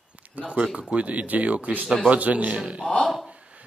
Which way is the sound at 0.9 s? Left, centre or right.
Right.